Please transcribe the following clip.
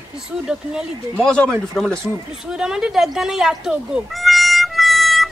Lisuuru dɔ kɩ nyá liideé. Mɔ́ɔzɔɔ manyɩ ɖʋ fʋdɔm lasuuru. Lisuuru dɔ mandɩ dɛ Ghana yaa Togo.